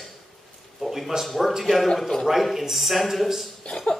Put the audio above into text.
But we must work together with the right incentives.